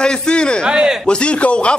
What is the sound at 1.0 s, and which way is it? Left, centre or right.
Speech, left.